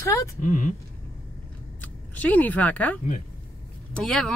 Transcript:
Schat? Zie je niet vaak, hè? Nee. Ja, we